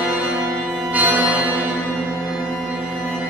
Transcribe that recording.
(no speech)